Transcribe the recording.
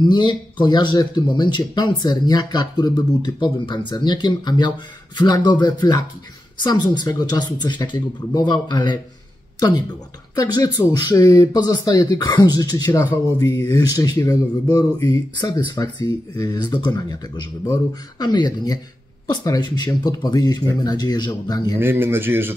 Nie kojarzę w tym momencie pancerniaka, który by był typowym pancerniakiem, a miał flagowe flaki. Samsung swego czasu coś takiego próbował, ale to nie było to. Także cóż, pozostaje tylko życzyć Rafałowi szczęśliwego wyboru i satysfakcji z dokonania tegoż wyboru, a my jedynie postaraliśmy się podpowiedzieć, miejmy nadzieję, że udanie. Miejmy nadzieję, że